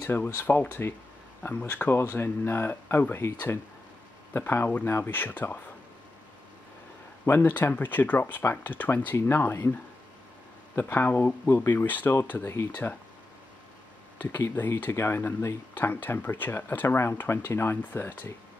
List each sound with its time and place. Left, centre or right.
0.4 s speech: left
7.4 s speech: left
10.8 s speech: left
14.1 s speech: left